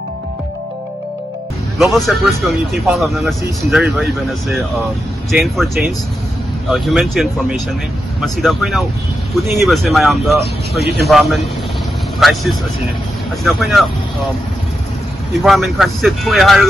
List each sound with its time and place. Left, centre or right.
1.8 s speech: centre
10.8 s speech: right
11.1 s speech: centre
15.4 s speech: centre